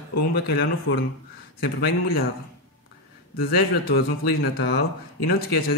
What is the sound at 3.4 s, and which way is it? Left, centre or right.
Speech, left.